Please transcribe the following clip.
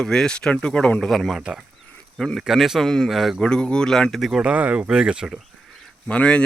Waste అంటూ కూడా ఉండదు అనమాట. కనీసం గొడుగు లాంటిది కూడా ఉపయోగించడు. మనం ఏం